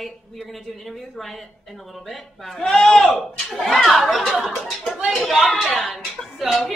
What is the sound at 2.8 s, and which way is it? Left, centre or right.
Speech, left.